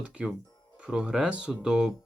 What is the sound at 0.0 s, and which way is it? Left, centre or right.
Speech, centre.